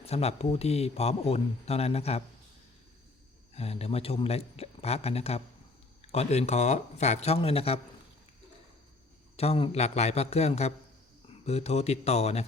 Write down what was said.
สำหรับผู้ที่พร้อมโอนเท่านั้นนะครับ เดี๋ยวมาชมพระกันนะครับ ก่อนอื่นขอฝากช่องด้วยนะครับ ช่องหลากหลายพระเครื่องครับ เบอร์โทรติดต่อนะ